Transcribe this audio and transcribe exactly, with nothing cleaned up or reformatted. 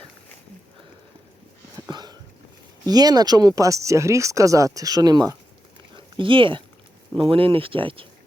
Є на чому пастися, гріх сказати, що нема. Є, але вони не хтять.